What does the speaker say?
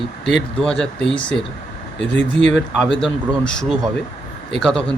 TET 2023-এর রিভিউয়ের আবেদন গ্রহণ শুরু হবে, একথা কিন্তু।